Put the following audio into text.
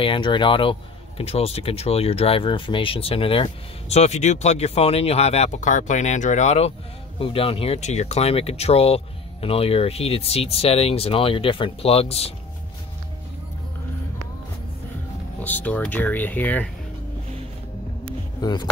Android Auto controls to control your driver information center there. So if you do plug your phone in, you'll have Apple CarPlay and Android Auto. Move down here to your climate control and all your heated seat settings and all your different plugs. Little storage area here. And of